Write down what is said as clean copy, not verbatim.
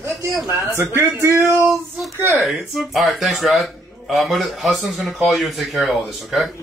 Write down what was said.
Good deal, man. It's a good deal. It's okay. It's okay. All right, thanks, Rad. Hassan's going to call you and take care of all this, okay?